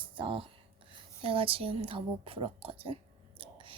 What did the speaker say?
내가 지금 다 못 풀었거든.